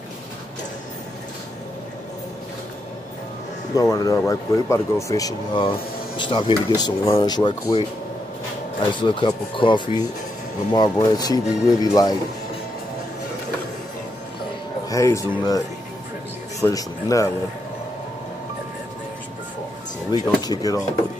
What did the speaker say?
We gonna run it up right quick. About to go fishing, y'all. Stop here to get some worms right quick. Nice little cup of coffee. Lamar Brand TV really like hazelnut, French vanilla. So we gonna kick it off with